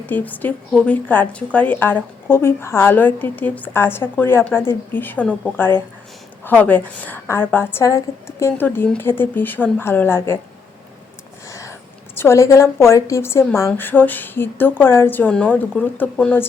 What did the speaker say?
টিপসটি খুবই কার্যকারী আর খুবই ভালো একটি টিপস, আশা করি আপনাদের ভীষণ উপকারে হবে। আর বাচ্চারা কিন্তু ডিম খেতে ভীষণ ভালো লাগে। চলে গেলাম পরের টিপসে, মাংস সিদ্ধ করার জন্য গুরুত্বপূর্ণ।